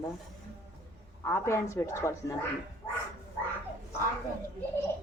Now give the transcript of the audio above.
ఆ ప్యాంట్స్ పెట్టుకోవాల్సింది అంటుంది.